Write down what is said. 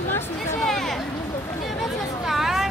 姐姐，你要不要吃点儿？